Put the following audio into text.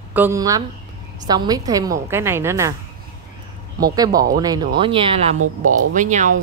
Cưng lắm. Xong biết thêm một cái này nữa nè, một cái bộ này nữa nha, là một bộ với nhau.